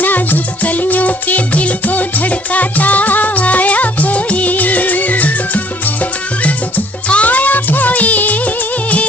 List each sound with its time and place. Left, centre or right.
0.0 s music: left
7.1 s music: left